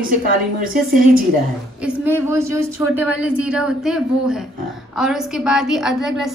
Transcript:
इसे काली मिर्च है, स्याही जीरा है। इसमें वो जो छोटे वाले जीरा होते हैं वो है। हाँ। और उसके बाद ये अदरक।